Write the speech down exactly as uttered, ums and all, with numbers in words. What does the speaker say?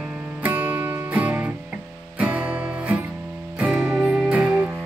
(no speech)